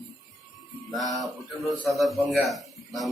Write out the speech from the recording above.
నా పుట్టినరోజు సందర్భంగా నా